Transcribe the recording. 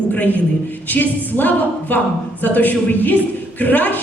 України. Честь, слава вам за те, що ви є кращі.